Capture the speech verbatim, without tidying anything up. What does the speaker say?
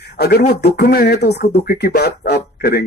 अगर वो दुख में है तो उसको दुख की बात आप करेंगे।